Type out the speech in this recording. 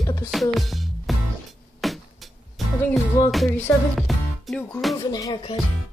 Episode, I think it's vlog 37. New groove and haircut.